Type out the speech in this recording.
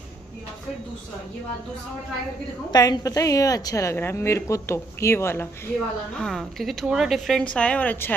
या फिर दूसरा, ये वाला दूसरा और ट्राई करके दिखाऊं। पैंट पता है ये अच्छा लग रहा है मेरे को तो, ये वाला। ये वाला ना? हाँ, क्योंकि थोड़ा डिफरेंट सा है और अच्छा है।